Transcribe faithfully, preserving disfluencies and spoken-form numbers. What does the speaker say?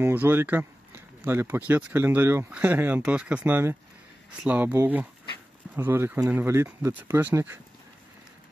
У Жорика дали пакет с календарем. Антошка с нами. Слава богу. Жорик, он инвалид, ДЦПшник.